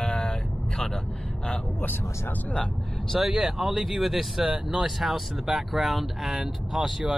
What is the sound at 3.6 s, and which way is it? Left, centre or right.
Speech, centre.